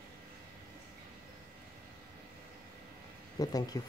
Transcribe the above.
Okay, thank you.